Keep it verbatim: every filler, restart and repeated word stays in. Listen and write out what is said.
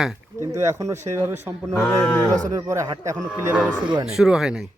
কিন্তু এখনো সেইভাবে সম্পূর্ণভাবে নির্বাচনের পরে হাটটা এখনো ক্লিয়ার ভাবে শুরু হয় নাই। শুরু হয় নাই।